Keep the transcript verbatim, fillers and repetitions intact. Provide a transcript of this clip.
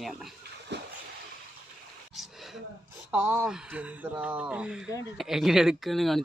എങ്ങനെ എടുക്കാന്ന് കാണിച്ചു.